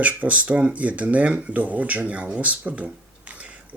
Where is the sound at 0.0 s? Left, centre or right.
Right.